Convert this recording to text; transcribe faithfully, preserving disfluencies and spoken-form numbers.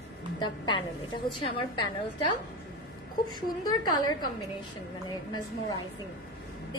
The panel. এটা হচ্ছে আমার প্যানেলটা। খুব সুন্দর কালার কম্বিনেশন, মানে মেসমারাইজিং।